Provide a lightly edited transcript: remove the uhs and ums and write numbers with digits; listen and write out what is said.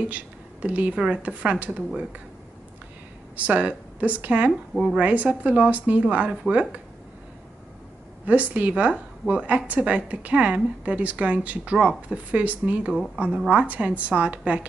The lever at the front of the work. So this cam will raise up the last needle out of work. This lever will activate the cam that is going to drop the first needle on the right hand side back.